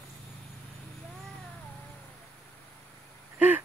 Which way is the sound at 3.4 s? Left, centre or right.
Right.